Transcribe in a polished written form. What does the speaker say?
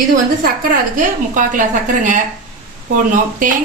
இது வந்து சர்க்கரை, அதுக்கு 3/4 கிலோ சர்க்கரைங்க போடணும். தேங்காய்.